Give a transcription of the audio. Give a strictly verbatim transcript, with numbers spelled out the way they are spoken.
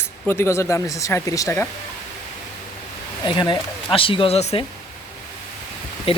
প্রতি গজের দাম নিচ্ছে সাঁইত্রিশ টাকা। এখানে আশি গজ আছে।